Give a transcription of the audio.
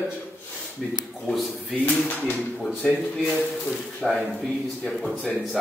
Mit groß W dem Prozentwert und klein b ist der Prozentsatz.